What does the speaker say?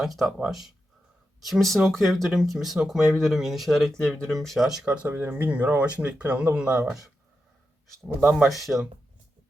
Kitap var. Kimisini okuyabilirim, kimisini okumayabilirim, yeni şeyler ekleyebilirim, bir şeyler çıkartabilirim bilmiyorum ama şimdilik planımda bunlar var. İşte buradan başlayalım.